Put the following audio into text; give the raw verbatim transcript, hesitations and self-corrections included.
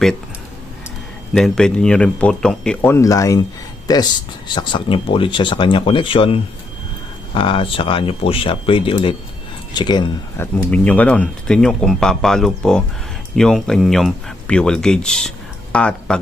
Then pwede nyo rin po itong i-online test. Saksak nyo po ulit siya sa kanyang connection. At saka nyo po siya pwede ulit checkin. At moving nyo ganon. Tignan nyo kung papalo po yung inyong fuel gauge. At pag